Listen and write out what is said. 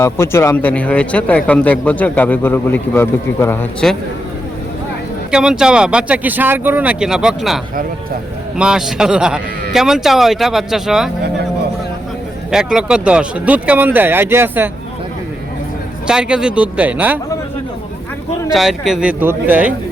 প্রচুর আমদানি হয়েছে। তো এখন দেখবো যে গাভী গরুগুলি কিভাবে বিক্রি করা হচ্ছে। কেমন চাওয়া? বাচ্চা কি ষাঁড় গরু নাকি না বকনা? মাশাআল্লাহ। কেমন চাওয়া এটা বাচ্চা সহ? 1,10,000। দুধ কেমন দেয় আইডিয়া আছে? 4 কেজি দুধ দেয় না? 4 কেজি দুধ দেয়।